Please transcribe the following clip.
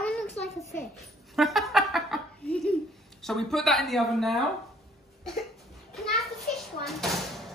One looks like a fish. So we put that in the oven now. Can I have the fish one?